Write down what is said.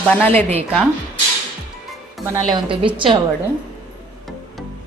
ಬನಲೆ ದೀಕ ಬನಲೆ ಒಂತೆ ಬಿಚ್ಚ ಅವಡು.